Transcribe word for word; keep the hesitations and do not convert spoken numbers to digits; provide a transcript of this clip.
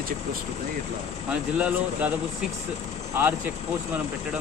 Check పోస్టులు ఉన్నాయి ఇట్లా? మన జిల్లాలో దాదాపు సిక్స్ ఆరు చెక్ పోస్ట్ మనం పెట్టడం.